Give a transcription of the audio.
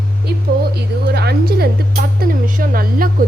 இப்போது இது ஒரு 5லேருந்து 10 நிமிஷம் நல்லா.